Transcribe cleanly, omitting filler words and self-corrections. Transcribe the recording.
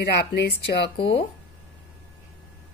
फिर आपने इस च को।